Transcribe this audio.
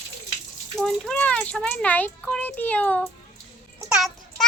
বন্ধুরা, সবাই লাইক করে দিও।